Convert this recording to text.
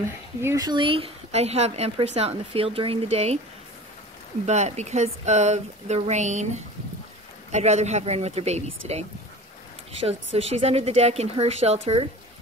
Usually I have Empress out in the field during the day, but because of the rain, I'd rather have her in with her babies today. So she's under the deck in her shelter.